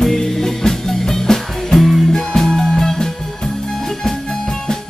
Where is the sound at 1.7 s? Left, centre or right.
Centre.